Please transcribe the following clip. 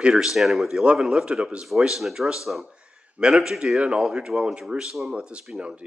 Peter, standing with the 11, lifted up his voice and addressed them. Men of Judea and all who dwell in Jerusalem, let this be known to